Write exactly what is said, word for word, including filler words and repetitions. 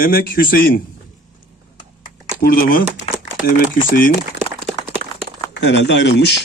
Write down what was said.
Emek Hüseyin. Burada mı? Emek Hüseyin herhalde ayrılmış.